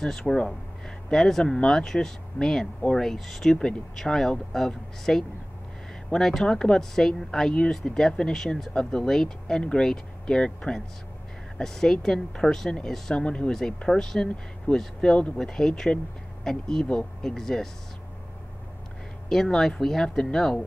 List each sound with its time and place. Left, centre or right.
0.0 s speech: centre
13.5 s speech: centre
19.2 s speech: centre